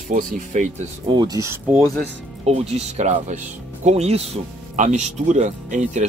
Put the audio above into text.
Fossem feitas ou de esposas ou de escravas. Com isso, a mistura entre as